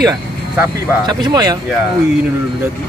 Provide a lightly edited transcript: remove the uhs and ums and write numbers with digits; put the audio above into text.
Iya. Sapi, Pak. Sapi semua ya? Iya. Wih, ini dulu lihat.